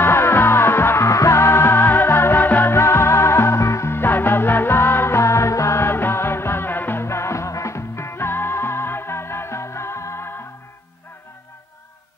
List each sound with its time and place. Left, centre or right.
0.0 s music: left